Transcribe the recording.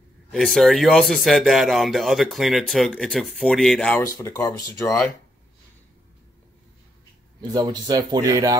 Hey, sir, you also said that the other cleaner took 48 hours for the carpets to dry. Is that what you said? 48 hours?